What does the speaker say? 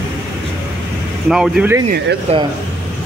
На удивление, это